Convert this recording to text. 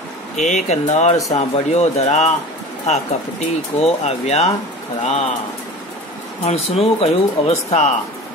એક નર સાંભળ્યો ધરા, આ કપટી કો આવ્યા ખરા. હંસનું કહ્યું અવસ્થા.